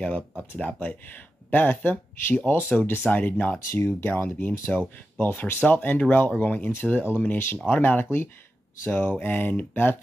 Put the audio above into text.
Get up to that. But Beth, she also decided not to get on the beam. So both herself and Darrell are going into the elimination automatically. So, and Beth